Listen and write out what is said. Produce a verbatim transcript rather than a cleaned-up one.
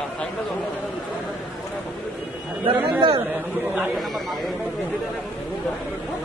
Dharmendra.